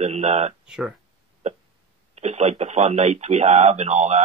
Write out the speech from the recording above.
And sure, just like the fun nights we have and all that.